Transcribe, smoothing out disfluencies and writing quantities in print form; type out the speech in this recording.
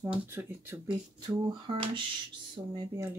Want it to be too harsh, so maybe I'll